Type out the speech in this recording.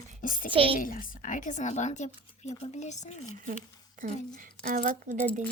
Sticker değil aslında. Arkasına bant yapabilirsin de. Tamam. Aa, bak bu da.